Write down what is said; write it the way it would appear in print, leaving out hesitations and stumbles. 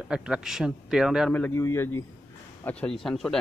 Attraction 13 riyal में लगी हुई है जी। अच्छा जी, सेंसोडाइन।